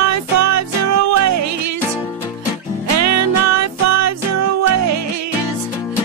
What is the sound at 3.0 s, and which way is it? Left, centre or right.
Music, right.